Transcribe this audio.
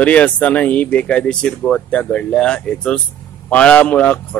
तरी आसतना ही बेकायदेशीर गोहत्या घडल्या हेचो पाळामुळां.